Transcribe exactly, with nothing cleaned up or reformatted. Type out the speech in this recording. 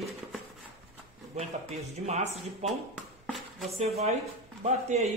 Aguenta peso de massa de pão. Você vai bater aí.